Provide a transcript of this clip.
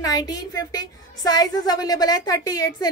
1950। Sizes available है 38 से।